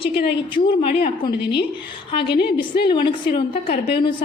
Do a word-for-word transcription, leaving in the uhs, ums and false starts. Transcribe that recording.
ಚಿಕ್ಕದಾಗಿ ಚೂರು ಮಾಡಿ ಹಾಕ್ಕೊಂಡಿದ್ದೀನಿ. ಹಾಗೆಯೇ ಬಿಸಿಲಲ್ಲಿ ಒಣಗಿಸಿರುವಂಥ ಕರಿಬೇವನ್ನು ಸಹ.